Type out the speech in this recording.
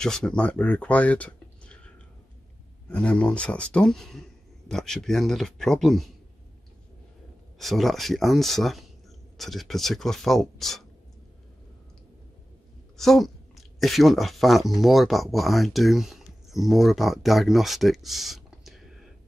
Adjustment might be required. And then once that's done, that should be the end of the problem. So that's the answer to this particular fault. So if you want to find out more about what I do, more about diagnostics,